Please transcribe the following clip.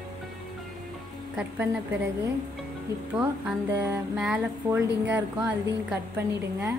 Cut பண்ண பிறகு இப்போது அந்த மேலே ஃபோல்டிங்காக இருக்கும், அதையும் கட் பண்ணிவிடுங்க.